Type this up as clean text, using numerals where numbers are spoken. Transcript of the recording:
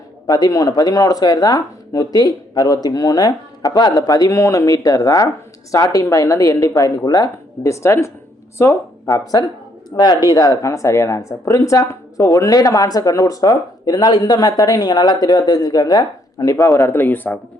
13. 13ஓட square தான் 163. அப்போ அந்த 13 மீட்டர் தான் ஸ்டார்டிங் பாயிண்ட்லேருந்து ending பாயிண்ட்டுக்குள்ள distance. So option D தான் அதற்கான சரியான ஆன்சர். புரிஞ்சா? ஸோ ஒன்றே நம்ம ஆன்சர் கண்டுபிடிச்சிட்டோம். இருந்தாலும் இந்த மெத்தடை நீங்கள் நல்லா தெளிவாக தெரிஞ்சுக்கோங்க, கண்டிப்பாக ஒரு இடத்துல யூஸ் ஆகும்.